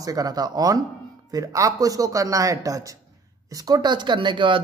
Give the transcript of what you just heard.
से करा था ऑन। फिर आपको इसको करना है टच। इसको टच करने के बाद।